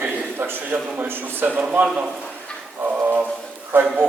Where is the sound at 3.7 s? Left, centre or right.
Right.